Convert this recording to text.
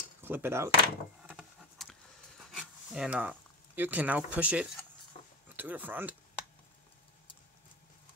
Clip it out. And you can now push it to the front.